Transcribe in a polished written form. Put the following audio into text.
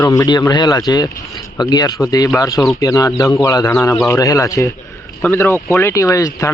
Medium રહેલા છે. 1100થી 1200 રૂપિયાના ડંકવાળા ધાણાના ભાવ રહેલા છે. તો મિત્રો, ક્વોલિટી વાઇઝ.